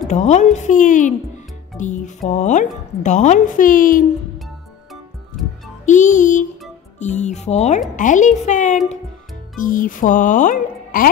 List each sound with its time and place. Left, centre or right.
0.1 s speech: left
5.4 s music: centre
5.9 s speech: left